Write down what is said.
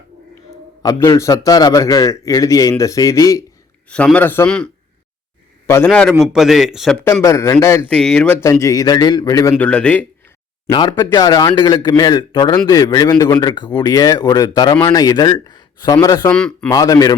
அப்துல் சத்தார் அவர்கள் எழுதிய இந்த செய்தி சமரசம் 16/30 செப்டம்பர் 2025 இதழில் வெளிவந்துள்ளது. 46 ஆண்டுகளுக்கு மேல் தொடர்ந்து வெளிவந்து கொண்டிருக்கக்கூடிய ஒரு தரமான இதழ் சமரசம் மாதமிரு.